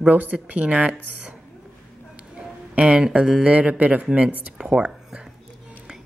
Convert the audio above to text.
Roasted peanuts, and a little bit of minced pork.